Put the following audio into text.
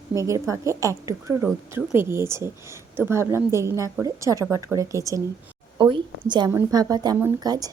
মেঘের ফাঁকে এক টুকরো রৌদ্র বেরিয়েছে। তো ভাবলাম দেরি না করে ঝটাপট করে কেচে নিই। ওই যেমন ভাবা তেমন কাজ।